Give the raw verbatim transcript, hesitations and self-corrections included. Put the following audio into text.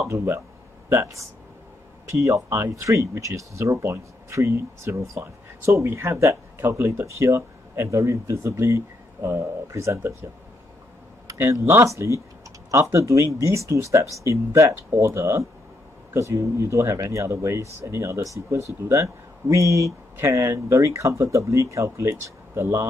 Do well. That's P of I three, which is zero point three zero five. So we have that calculated here and very visibly uh, presented here. And lastly, after doing these two steps in that order, because you, you don't have any other ways, any other sequence to do that, we can very comfortably calculate the last.